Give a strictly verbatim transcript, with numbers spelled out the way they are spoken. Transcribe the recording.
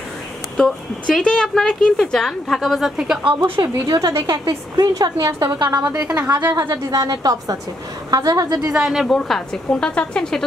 তো যেটাই আপনারা কিনতে চান ঢাকা বাজার থেকে অবশ্যই ভিডিওটা দেখে একটা স্ক্রিনশট নিয়ে আসতে হবে, কারণ আমাদের এখানে হাজার হাজার ডিজাইনের টপস আছে, হাজার হাজার ডিজাইনের বোরখা আছে। কোনটা চাচ্ছেন সেটা।